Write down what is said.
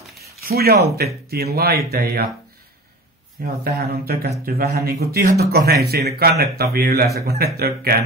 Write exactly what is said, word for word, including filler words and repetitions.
Sujautettiin laite ja joo, tähän on tökätty vähän niin kuin tietokoneisiin kannettavia yleensä, kun ne tökkää.